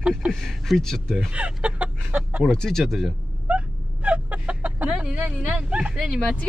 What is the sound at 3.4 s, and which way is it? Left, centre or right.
Chicken, right.